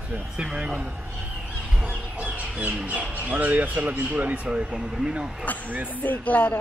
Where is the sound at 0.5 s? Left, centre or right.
Right.